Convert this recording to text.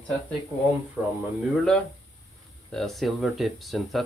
Synthetic one from Mule, the Silvertip synthetic.